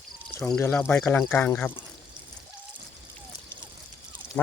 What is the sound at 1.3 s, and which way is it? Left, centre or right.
Speech, left.